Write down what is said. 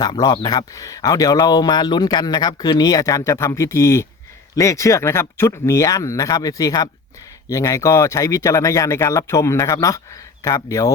3 รอบนะครับ เอาเดี๋ยวเรามาลุ้นกันนะครับ คืนนี้อาจารย์จะทำพิธี เลขเชือกนะครับ ชุดหนีอั้นนะครับ FC ครับ ยังไงก็ใช้วิจารณญาณในการรับชมนะครับเนาะครับเดี๋ยว